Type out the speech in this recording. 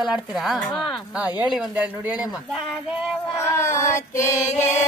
ಆಡ್ತೀರಾ? ಹಾ, ಹೇಳಿ ಒಂದೆರಡು ನುಡಿ ಹೇಳಿ ಅಮ್ಮ.